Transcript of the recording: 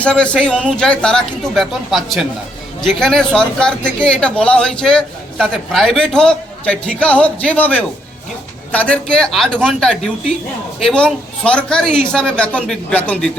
হিসাবে সেই অনুযায়ী তারা কিন্তু বেতন পাচ্ছেন না। যেখানে সরকার থেকে এটা বলা হয়েছে, তাতে প্রাইভেট হোক চাই ঠিকা হোক, যেভাবে হোক, তাদেরকে 8 ঘন্টা ডিউটি এবং সরকারি হিসাবে বেতন দিতে।